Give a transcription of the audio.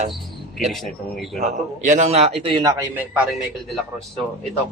Kinis na itong ibon na to. Yan ang ito yung na kay paring Michael de la Cruz. So ito.